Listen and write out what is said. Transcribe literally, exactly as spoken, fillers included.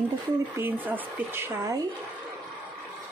In the Philippines as pechay.